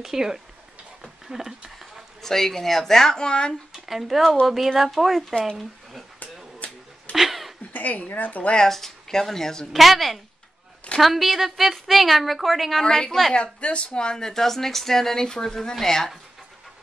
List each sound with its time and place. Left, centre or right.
0.0 s speech: centre
2.2 s a woman's voice: centre
3.7 s a sound: centre
4.7 s a woman's voice: centre
6.1 s a sound: left
7.2 s a sound: centre
7.7 s speech: left
8.6 s a woman's voice: centre
9.7 s a woman's voice: centre
12.8 s a woman's voice: centre
13.3 s a woman's voice: left; by 16.1 s centre